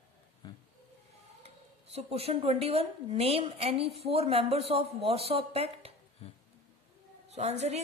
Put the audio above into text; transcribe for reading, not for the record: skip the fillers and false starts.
So question 21, name any four members of Warsaw Pact. So answer is